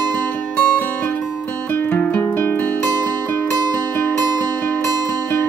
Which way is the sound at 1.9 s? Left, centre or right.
Left.